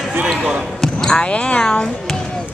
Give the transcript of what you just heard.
I am.